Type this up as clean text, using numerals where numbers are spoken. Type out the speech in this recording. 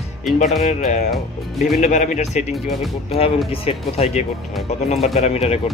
ইনভার্টারের বিভিন্ন parameter setting কীভাবে করতে হয় এবং কি সেট কোথায় গিয়ে করতে হয়, কত নম্বর প্যারামিটারে করতে।